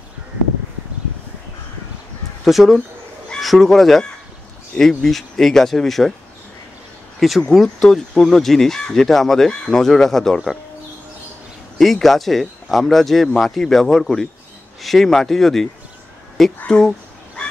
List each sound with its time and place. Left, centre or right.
2.4 s speech: centre
7.2 s speech: centre
11.8 s speech: centre
16.5 s speech: centre